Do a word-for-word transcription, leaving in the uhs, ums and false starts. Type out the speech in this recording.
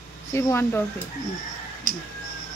Sip one Dorpi.